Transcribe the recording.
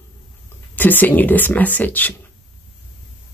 to send you this message.